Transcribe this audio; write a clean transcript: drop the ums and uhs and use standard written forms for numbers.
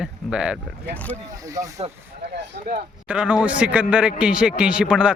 बर बर. मित्रांनो, सिकंदर 8181 पण.